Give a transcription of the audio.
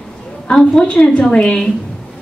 Unfortunately,